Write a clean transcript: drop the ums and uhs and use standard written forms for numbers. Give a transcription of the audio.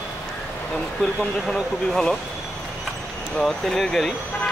এবং ফুয়েল কনজাম্পশনও খুবই ভালো, তেলের গাড়ি।